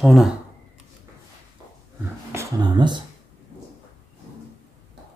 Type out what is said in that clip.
Xona. Oshxonamiz.